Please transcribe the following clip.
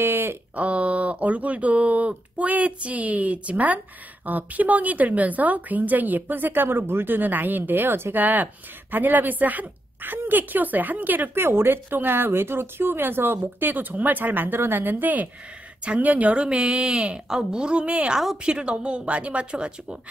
얼굴도 뽀얘지지만 피멍이 들면서 굉장히 예쁜 색감으로 물드는 아이인데요. 제가 바닐라비스 한 개 키웠어요. 한 개를 꽤 오랫동안 외두로 키우면서 목대도 정말 잘 만들어 놨는데 작년 여름에 무름에 비를 너무 많이 맞춰가지고.